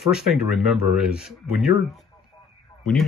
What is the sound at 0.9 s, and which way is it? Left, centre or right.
Speech, centre.